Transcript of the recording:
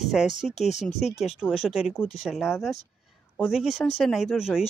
Θέση και οι συνθήκες του εσωτερικού της Ελλάδας οδήγησαν σε ένα είδος ζωής.